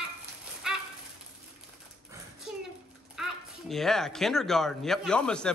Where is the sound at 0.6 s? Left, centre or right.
Centre.